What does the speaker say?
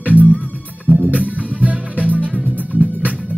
(no speech)